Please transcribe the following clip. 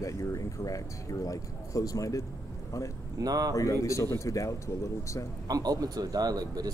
That you're incorrect, you're like closed-minded on it? Nah, or you're at least open to doubt to a little extent? I'm open to a dialect, but it's